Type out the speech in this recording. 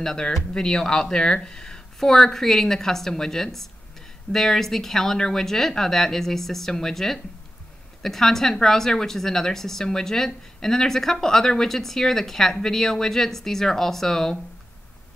Another video out there for creating the custom widgets. There's the calendar widget, that is a system widget. The content browser, which is another system widget. And then there's a couple other widgets here, the cat video widgets. These are also